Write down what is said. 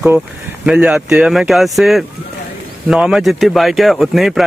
को मिल जाती है। मेरे ख्याल से नॉर्मल जितनी बाइक है उतनी ही प्राइस।